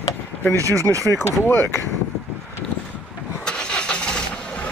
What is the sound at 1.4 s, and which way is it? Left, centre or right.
Speech, left.